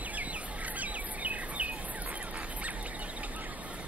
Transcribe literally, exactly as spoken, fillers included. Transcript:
(no speech)